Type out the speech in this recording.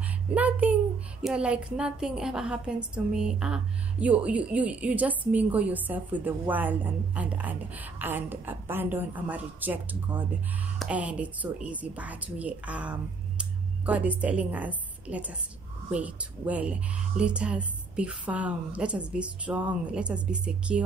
Nothing, you're like, nothing ever happens to me. You just mingle yourself with the world and abandon and reject God. And it's so easy, but God is telling us, let us wait well, let us be firm, let us be strong, let us be secure.